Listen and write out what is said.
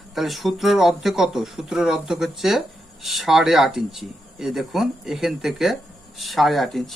তাহলে সূত্রের অর্ধেক কত? সূত্রের অর্ধেক হচ্ছে 8.5 ইঞ্চি। এই দেখুন, এখান থেকে 8.5 ইঞ্চি।